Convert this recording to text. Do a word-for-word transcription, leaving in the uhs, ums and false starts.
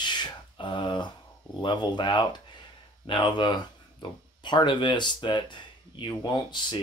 Uh, leveled out. Now the, the part of this that you won't see.